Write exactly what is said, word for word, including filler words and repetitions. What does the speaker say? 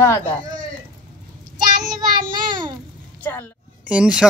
चल वन। चल। इंशा।